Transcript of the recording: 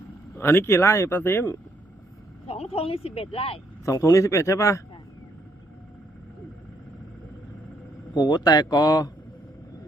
อันนี้กี่ไร่ป้าซิม สองธงนี่11 ไร่ สองธงนี่11ใช่ปะ ค่ะ โหแตกกอ